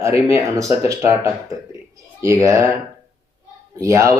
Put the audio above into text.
ಅರಿಮೆ ಅನ್ಸಕ್ಕೆ start ಆಗ್ತೈತಿ. ಈಗ ಯಾವ.